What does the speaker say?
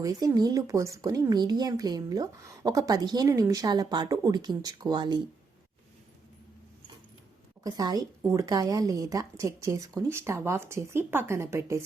వేసి నీళ్లు పోసుకొని మీడియం ఫ్లేమ్లో ఒక 15 నిమిషాల పాటు ఉడికించుకోవాలి. ఒకసారి ఉడికాయా లేదా చెక్ చేసుకుని స్టవ్ ఆఫ్ చేసి పక్కన పెట్టేసుకోవాలి.